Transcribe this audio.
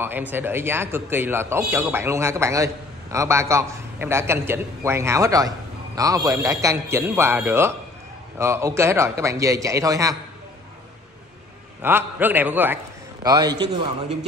Em sẽ để giá cực kỳ là tốt cho các bạn luôn ha các bạn ơi. Đó, ba con em đã canh chỉnh hoàn hảo hết rồi. Đó, vừa em đã canh chỉnh và rửa ok hết rồi, các bạn về chạy thôi ha. Đó, rất đẹp luôn các bạn. Rồi trước khi vào nội dung.